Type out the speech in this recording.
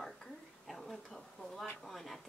Darker. I don't want to put a whole lot on at the